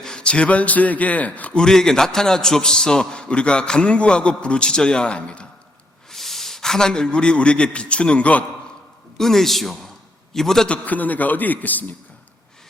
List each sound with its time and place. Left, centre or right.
0.0 s speech: centre
1.5 s a man's voice: centre
6.1 s a man's voice: centre; by 8.4 s left
9.1 s a man's voice: centre
10.7 s a man's voice: left